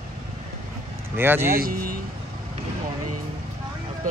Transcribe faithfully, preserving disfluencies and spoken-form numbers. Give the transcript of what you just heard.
Neha ji. Good morning.